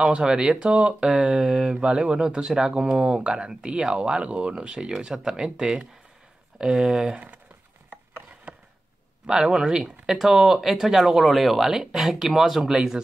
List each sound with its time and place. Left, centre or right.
0.0 s speech: right
8.5 s a sound: right
9.2 s speech: centre
12.7 s speech: centre